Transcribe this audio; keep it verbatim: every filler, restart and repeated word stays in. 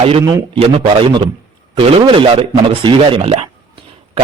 ആയിരുന്നു എന്ന് പറയുന്നതും തെളിവുകളില്ലാതെ നമുക്ക് സ്വീകാര്യമല്ല.